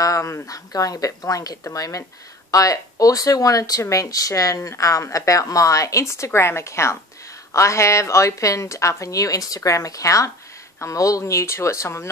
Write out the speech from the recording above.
I'm going a bit blank at the moment. I also wanted to mention about my Instagram account. I have opened up a new Instagram account. I'm all new to it, so I'm